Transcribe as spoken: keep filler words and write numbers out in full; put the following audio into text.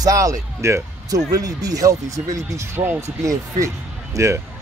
Solid. Yeah. To really be healthy, to really be strong, to being fit. Yeah.